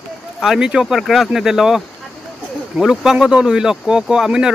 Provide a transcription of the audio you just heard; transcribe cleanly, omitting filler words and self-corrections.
Army chopper crash ne délo ngoluk Panggo dolu hilok ko amine.